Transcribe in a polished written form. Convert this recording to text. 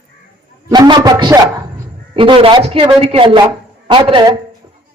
ನಮ್ಮ ಪಕ್ಷ ಇದು ರಾಜಕೀಯ ವೇದಿಕೆ ಅಲ್ಲ, ಆದ್ರೆ.